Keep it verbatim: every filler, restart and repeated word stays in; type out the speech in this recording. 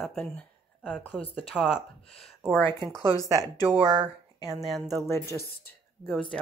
Up and uh, close the top, or I can close that door and then the lid just goes down.